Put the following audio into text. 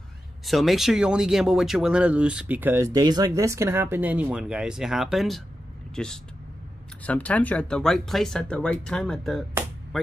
So make sure you only gamble what you're willing to lose, because days like this can happen to anyone, guys. It happens. Just sometimes you're at the right place at the right time at the right